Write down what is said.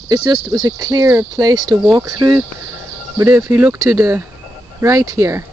It just was a clear place to walk through, but if you look to the right here,